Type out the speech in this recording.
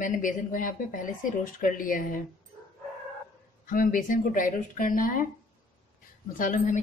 मैंने बेसन को यहाँ पे पहले से रोस्ट कर लिया है। हमें बेसन को ड्राई रोस्ट करना है। मसालों में हमें।